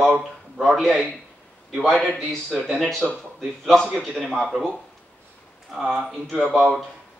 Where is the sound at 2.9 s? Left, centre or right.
Centre.